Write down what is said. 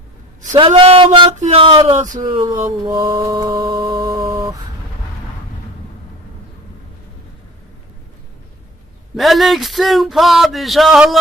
Selamet ya Resulallah. Meliksin padişahlar.